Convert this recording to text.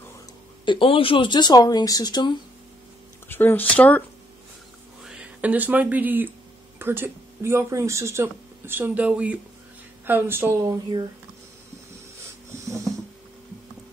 It only shows this operating system. So we're going to start, and this might be the operating system that we have installed on here.